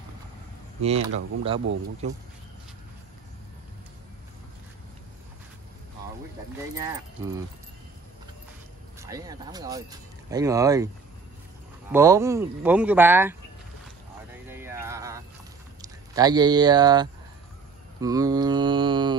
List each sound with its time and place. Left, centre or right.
0.8 s speech: centre
9.0 s speech: centre
11.9 s speech: centre
14.5 s a sound: centre
15.8 s speech: centre